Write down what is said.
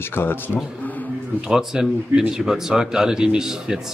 Ne? Und trotzdem bin ich überzeugt, alle, die mich jetzt